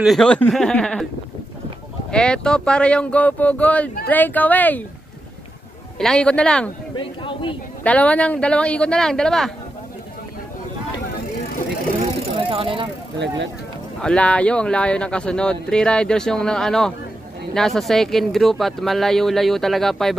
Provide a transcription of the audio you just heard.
Yun. Eto para yung Go for Gold breakaway. Ilang ikot na lang? Breakaway. Dalawang ikot na lang, dalawa. Ang layo ng kasunod. 3 riders yung nasa second group at malayo-layo talaga. 5.